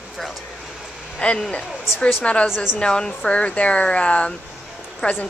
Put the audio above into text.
Thrilled. And Spruce Meadows is known for their presentation.